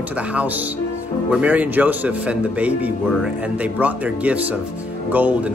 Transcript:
To the house where Mary and Joseph and the baby were, and they brought their gifts of gold and